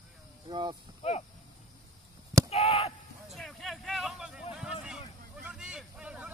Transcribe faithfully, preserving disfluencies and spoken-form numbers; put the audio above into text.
いきます。